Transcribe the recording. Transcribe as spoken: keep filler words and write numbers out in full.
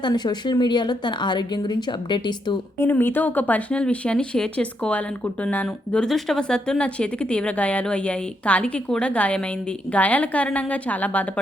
తన సోషల్ మీడియాలో తన ఆరోగ్యం గురించి అప్డేట్ ఇస్తూ, నేను మీతో ఒక పర్సనల్ విషయాన్ని షేర్ చేసుకోవాలనుకుంటున్నాను. దురదృష్టవశాత్తు నా చేతికి తీవ్ర గాయాలు అయ్యాయి. కాలికి కూడా గాయమైంది. గాయాల కారణంగా చాలా బాధపడుతున్నాను.